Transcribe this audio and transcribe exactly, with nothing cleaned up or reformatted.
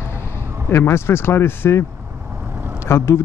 É mais para esclarecer a dúvida.